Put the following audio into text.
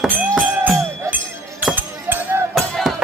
(no speech)